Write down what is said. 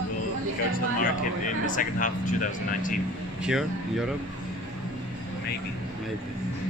Will go to the market in the second half of 2019. Here in Europe? Maybe. Maybe.